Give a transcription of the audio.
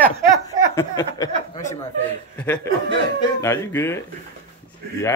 Let me see my face. Now you good. Yeah.